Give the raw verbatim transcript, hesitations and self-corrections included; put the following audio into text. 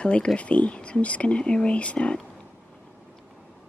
Calligraphy. So I'm just gonna erase that.